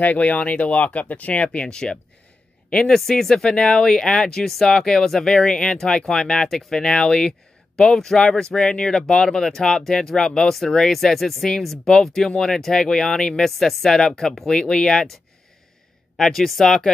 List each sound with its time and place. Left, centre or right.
0.0 s speech: left; by 15.0 s centre
16.2 s speech: centre